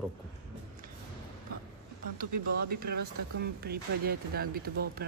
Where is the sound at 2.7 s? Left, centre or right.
Right.